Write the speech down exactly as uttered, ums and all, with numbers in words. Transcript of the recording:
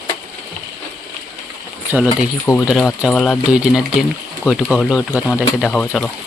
চলো দেখি কবুতরের বাচ্চাগুলা দুই দিনের দিন কয়টুকু হলো, ওইটুকু তোমাদেরকে দেখাবো, চলো।